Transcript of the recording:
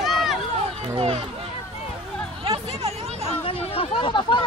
No.